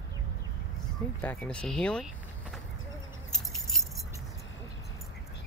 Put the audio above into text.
Okay, back into some heeling.